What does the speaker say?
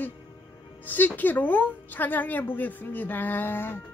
C키로 찬양해 보겠습니다.